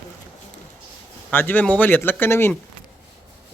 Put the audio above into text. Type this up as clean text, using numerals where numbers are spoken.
आजीबाई, mobile घेतला का नवीन?